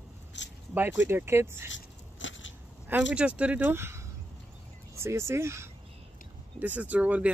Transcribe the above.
Bike with their kids. And we just do the do. So you see, this is the road.